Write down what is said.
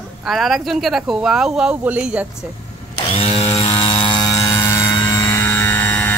আর আরেকজনকে দেখো, wow wow বলেই যাচ্ছে।